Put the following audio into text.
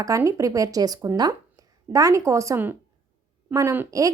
పాకాన్ని ప్రిపేర్ చేసుకుందాం. దానికోసం మనం ఏ